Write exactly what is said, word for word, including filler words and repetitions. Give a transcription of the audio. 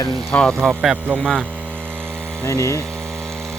นท่อท่อแป๊บลงมา ในนี้.